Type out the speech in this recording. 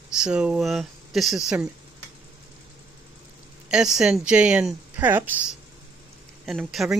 So this is from SNJN Preps, and I'm covering